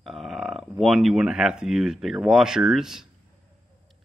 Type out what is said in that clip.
One, you wouldn't have to use bigger washers.